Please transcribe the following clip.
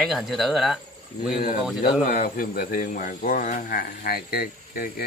Cái hình sư tử rồi đó. Nguyên một con sư tử luôn. Phim Tề Thiên mà có hai cái.